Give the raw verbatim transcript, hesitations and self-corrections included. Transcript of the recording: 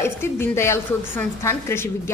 स्थित दीनदयाल शोध संस्थान कृषि विज्ञान।